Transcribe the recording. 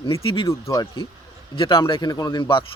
নীতিবিরুদ্ধ আর কি, যেটা আমরা এখানে কোনোদিন বাক্স।